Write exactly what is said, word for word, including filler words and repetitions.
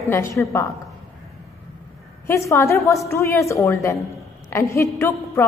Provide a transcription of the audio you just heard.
National Park. His father was two years old then, and he took.